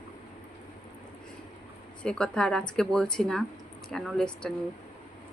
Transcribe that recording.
সে কথা আর আজকে বলছি না, কেন লেসটা নিই।